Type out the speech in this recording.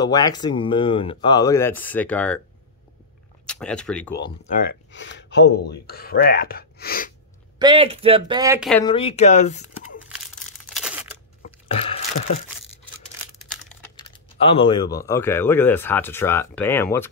The Waxing Moon. Oh, look at that sick art. That's pretty cool. All right. Holy crap. Back to back Henrikas. Unbelievable. Okay, look at this. Hot to trot. Bam. What's